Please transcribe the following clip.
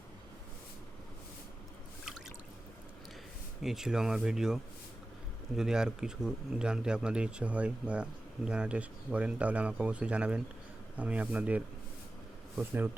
এই ছিল আমার ভিডিও। যদি আর কিছু জানতে আপনাদের ইচ্ছে হয় বা জানার চেষ্টা করেন, তাহলে আমাকে অবশ্যই জানাবেন, আমি আপনাদের প্রশ্নের উত্তর।